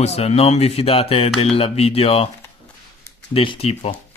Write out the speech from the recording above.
Non vi fidate del video del tipo.